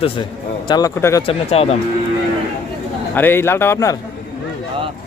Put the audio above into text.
4 লক্ষ টাকা হচ্ছে আপনার চাওয়া দাম। আরে এই লালটাও আপনার?